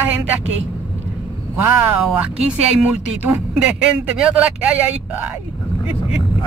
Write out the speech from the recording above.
Gente aquí. Wow, aquí sí hay multitud de gente. Mira todas las que hay ahí. Ay.